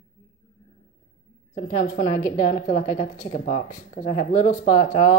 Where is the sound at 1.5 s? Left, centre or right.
Left.